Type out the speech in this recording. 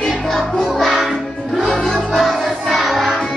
Tylko kupa brudów pozostała.